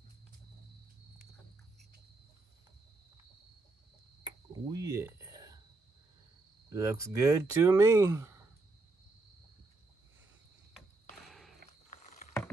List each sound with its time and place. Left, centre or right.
4.5 s cricket: centre
6.7 s speech: centre
11.2 s a sound: centre
11.9 s vehicle: centre